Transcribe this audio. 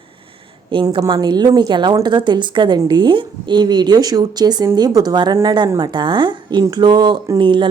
ఇంకా మన ఇల్లు మీకు ఎలా ఉంటుందో తెలుసు కదండి. ఈ వీడియో షూట్ చేసింది బుధవారం నాడు అనమాట. ఇంట్లో నీళ్ళ.